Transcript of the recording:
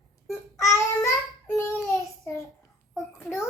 ఆయమ్మ నీళ్ళు వేస్తారు. ఇప్పుడు.